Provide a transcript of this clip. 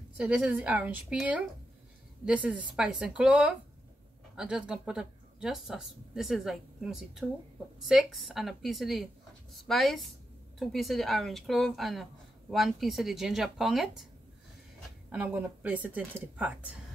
So this is the orange peel. This is the spice and clove. I'm just gonna put up this is like, let me see, 2, 6, and a piece of the spice, 2 pieces of the orange clove, and 1 piece of the ginger pound it. And I'm gonna place it into the pot.